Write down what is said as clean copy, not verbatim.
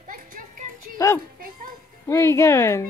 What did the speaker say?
Oh, where are you going?